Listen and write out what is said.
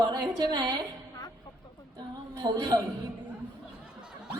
เลยใช่ไหม 头疼。